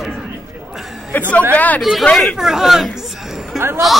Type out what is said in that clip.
It's so bad. It's great. For hugs. I love.